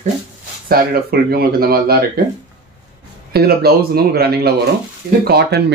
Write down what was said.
சாரியோட full view உங்களுக்கு இந்த மாதிரி தான் இருக்குது. இதில் ப்ளவுஸ் வந்து உங்களுக்கு ரன்னிங்கில் வரும். இது காட்டன்.